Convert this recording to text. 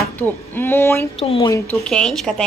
Muito, muito quente, que até